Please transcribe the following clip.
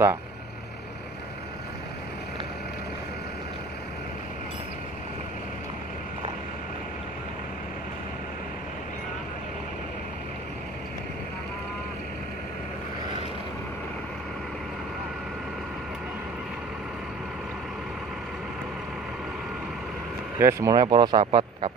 Ya, semuanya para sahabat.